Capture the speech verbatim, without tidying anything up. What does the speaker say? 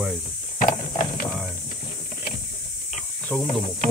먹어야지. 아, 소금도 먹고.